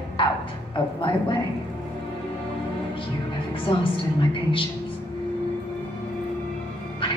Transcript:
Out of my way. You have exhausted my patience. But